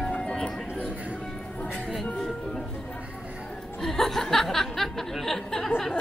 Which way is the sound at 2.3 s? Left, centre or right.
Centre.